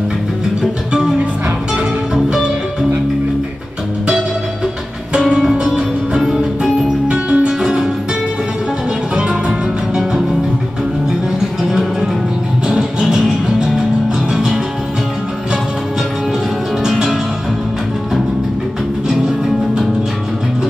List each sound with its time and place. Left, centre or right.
5.3 s music: centre
9.3 s music: centre
14.3 s music: centre
16.8 s music: centre